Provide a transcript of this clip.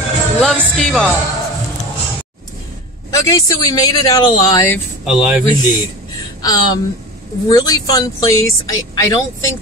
Love Skeeball. Okay, so we made it out alive. Alive indeed. Really fun place. I don't think